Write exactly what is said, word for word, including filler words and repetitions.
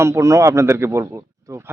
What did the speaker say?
সম্পূর্ণ আপনাদেরকে বলবো। তো।